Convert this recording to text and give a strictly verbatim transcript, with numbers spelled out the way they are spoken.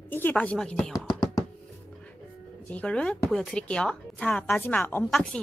이게 마지막이네요. 이제 이거를 보여드릴게요. 자, 마지막 언박싱.